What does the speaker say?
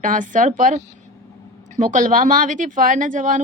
સ્થળ પર મોકલવામાં આવી હતી. ફાયરના જવાનો.